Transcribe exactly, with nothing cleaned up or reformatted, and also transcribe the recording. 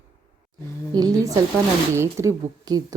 ಇಲ್ಲಿ ಸ್ವಲ್ಪ ನಂದು A three book ಇತ್ತು.